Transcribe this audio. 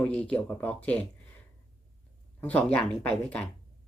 โลยีเกี่ยวกับบล็อกเชน ทั้งสองอย่างนี้ไปด้วยกัน